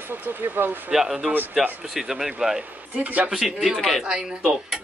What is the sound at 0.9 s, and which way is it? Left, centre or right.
Speech, centre.